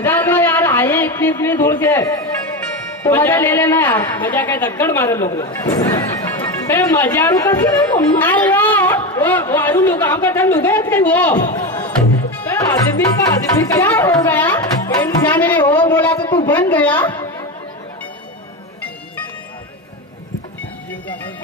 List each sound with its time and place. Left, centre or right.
0.0 s a sound: centre
3.0 s speech: centre
11.5 s music: centre
13.6 s speech: centre
14.6 s music: centre
16.4 s speech: centre
17.0 s a woman's voice: centre